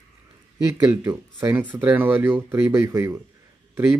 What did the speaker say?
Equal to sine x എത്രയാണ് value? 3 by 5. 3.